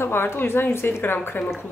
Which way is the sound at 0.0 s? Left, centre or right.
Left.